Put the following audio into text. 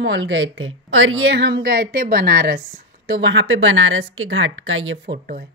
Mall गए थे। और ये हम गए थे बनारस, तो वहाँ पे बनारस के घाट का ये फोटो है।